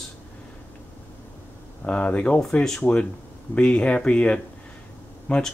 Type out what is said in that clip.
The goldfish would be happy at much